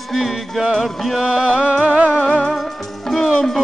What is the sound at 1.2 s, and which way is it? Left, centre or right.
Music, right.